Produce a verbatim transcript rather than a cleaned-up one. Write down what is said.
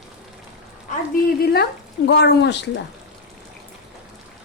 আর দিয়ে দিলাম গরম মশলা।